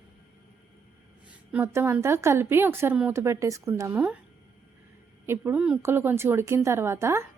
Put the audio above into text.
మొత్తం అంతా కలిపి ఒకసారి మూత పెట్టేసుకుందాము. ఇప్పుడు ముక్కలు కొంచెం ఉడికిన తర్వాత.